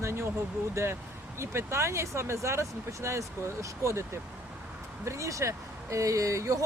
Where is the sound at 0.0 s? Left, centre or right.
Right.